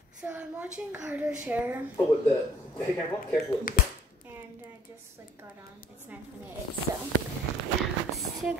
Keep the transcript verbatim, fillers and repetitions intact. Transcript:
So I'm watching Carter Sharer. Oh, with the be careful, careful with the And I just like got on. It's nine twenty-eight, so yeah. See you.